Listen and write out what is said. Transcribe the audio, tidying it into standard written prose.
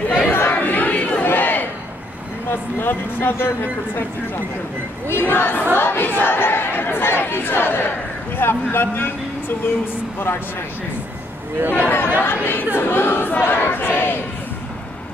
It is our duty to win. We must love each other and protect each other. We must love each other and protect each other. We have nothing to lose but our chains. We have nothing to lose but our chains.